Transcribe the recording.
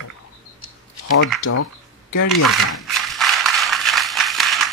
Hot dog carrier van.